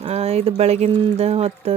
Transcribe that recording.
ಇದು ಬೆಳಗಿಂದ ಹೊತ್ತು.